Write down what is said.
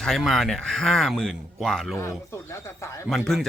ช้มาเนี่ย50,000กว่าโล มันเพิ่งจะ